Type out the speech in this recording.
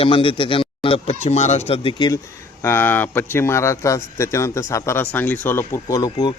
त्याच्यानंतर पश्चिम महाराष्ट्रात देखील, पश्चिम महाराष्ट्रात, त्याच्यानंतर सातारा, सांगली, सोलापूर, कोल्हापूर.